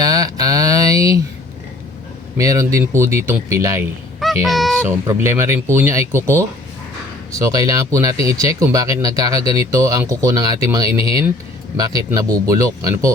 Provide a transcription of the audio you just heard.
Ay meron din po ditong pilay. Ayan. So ang problema rin po niya ay kuko. So kailangan po natin i-check kung bakit nagkakaganito ang kuko ng ating mga inahin, bakit nabubulok. Ano po?